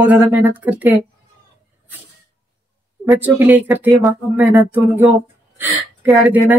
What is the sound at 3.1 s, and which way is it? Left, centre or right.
A woman's voice, centre.